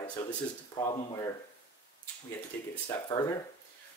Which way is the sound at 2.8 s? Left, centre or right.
Centre.